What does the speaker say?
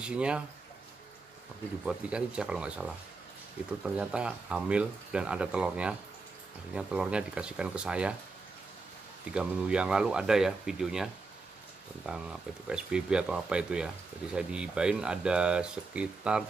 Isinya waktu dibuat rica-rica kalau nggak salah. Itu ternyata hamil dan ada telurnya. Akhirnya telurnya dikasihkan ke saya. 3 minggu yang lalu ada ya videonya tentang apa itu PSBB atau apa itu ya. Jadi saya dihibahin ada sekitar